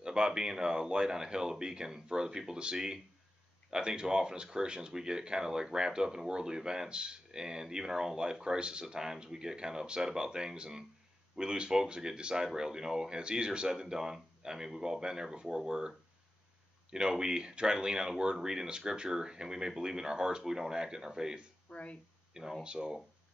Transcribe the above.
About being a light on a hill, a beacon for other people to see. I think too often as Christians, we get kind of like wrapped up in worldly events and even our own life crisis at times. We get kind of upset about things and we lose focus or get side railed, you know. And it's easier said than done. I mean, we've all been there before where, you know, we try to lean on the word and read in the scripture, and we may believe in our hearts, but we don't act in our faith. Right. You know, so.